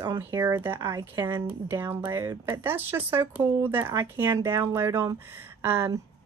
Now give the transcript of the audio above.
On here that I can download. But that's just so cool that I can download them.